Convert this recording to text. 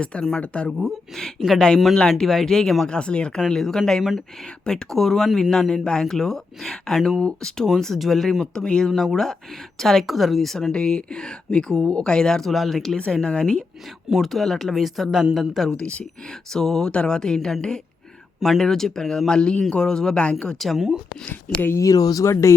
అనమాట తరుగు. ఇంకా డైమండ్ లాంటివి అయితే ఇక మాకు అసలు ఎరకనే లేదు. కానీ డైమండ్ పెట్టుకోరు అని విన్నాను నేను బ్యాంక్లో. And stones, jewellery మొత్తం ఏది ఉన్నా కూడా చాలా ఎక్కువ తరుగు తీస్తారు. అంటే మీకు ఒక 5-6 తులాల నెక్లెస్ అయినా కానీ 3 తులాలు అట్లా వేస్తారు, దాని తరుగు తీసి. సో తర్వాత ఏంటంటే మండే రోజు చెప్పాను కదా, మళ్ళీ ఇంకో రోజు కూడా బ్యాంక్కి వచ్చాము. ఇంకా ఈ రోజు కూడా డే.